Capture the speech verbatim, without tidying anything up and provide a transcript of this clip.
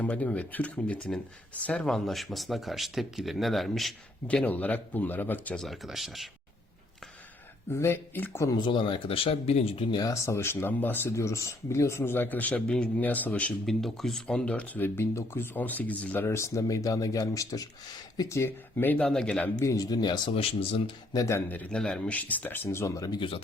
Kemal'in ve Türk milletinin Sevr Antlaşması'na karşı tepkileri nelermiş? Genel olarak bunlara bakacağız arkadaşlar. Ve ilk konumuz olan arkadaşlar Birinci Dünya Savaşı'ndan bahsediyoruz. Biliyorsunuz arkadaşlar, Birinci Dünya Savaşı bin dokuz yüz on dört ve bin dokuz yüz on sekiz yılları arasında meydana gelmiştir. Peki meydana gelen Birinci Dünya Savaşı'mızın nedenleri nelermiş? İsterseniz onlara bir göz atalım.